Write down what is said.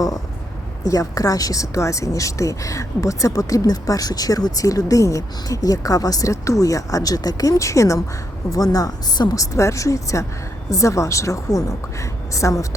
Я в кращій ситуації, ніж ти, бо це потрібно в першу чергу цій людині, яка вас рятує, адже таким чином вона самостверджується за ваш рахунок. Саме в